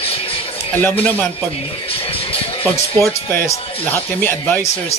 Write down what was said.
Alam mo naman, pag Sports Fest, lahat kami advisors.